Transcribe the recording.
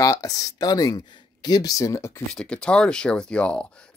Got a stunning Gibson acoustic guitar to share with y'all.